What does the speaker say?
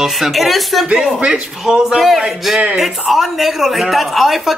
Simple. It is simple. This bitch pulls up like this. It's all negro. Like, that's all I fucking.